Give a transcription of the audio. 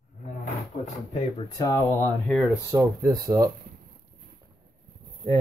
And then I'm going to put some paper towel on here to soak this up.